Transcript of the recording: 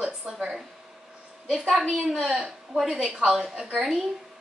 Sliver. They've got me in the, what do they call it, a gurney?